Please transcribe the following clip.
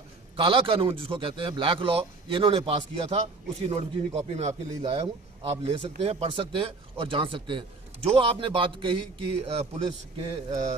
काला कानून जिसको कहते हैं ब्लैक लॉ, ये इन्होंने पास किया था। उसकी नोटिफिकेशन कॉपी मैं आपके लिए लाया हूँ, आप ले सकते हैं, पढ़ सकते हैं और जान सकते हैं। जो आपने बात कही कि पुलिस के